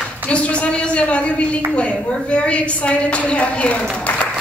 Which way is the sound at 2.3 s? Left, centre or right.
Left.